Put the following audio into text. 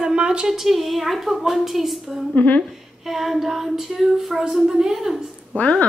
The matcha tea, I put 1 teaspoon and 2 frozen bananas. Wow.